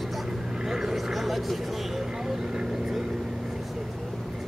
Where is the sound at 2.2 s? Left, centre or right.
Right.